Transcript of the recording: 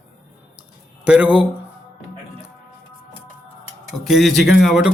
పెరుగు, 1 KG chicken కాబట్టి.